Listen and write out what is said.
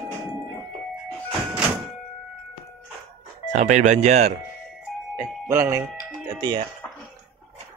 Sampai Banjar. Pulang, Neng. Hati ya.